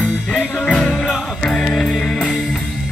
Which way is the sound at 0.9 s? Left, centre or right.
Centre.